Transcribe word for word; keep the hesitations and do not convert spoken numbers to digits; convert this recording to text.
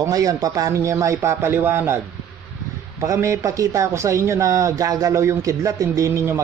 O ngayon, paano niyo maipapaliwanag? Baka may pakita ko sa inyo na gagalaw yung kidlat, hindi ninyo.